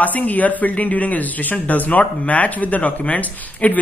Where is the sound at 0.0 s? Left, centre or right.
Left.